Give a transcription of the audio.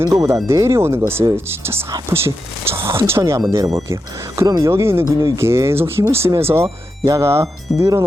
것보다 내려오는 것을 진짜 살포시 천천히 한번 내려볼게요. 그러면 여기 있는 근육이 계속 힘을 쓰면서 야가 늘어놓.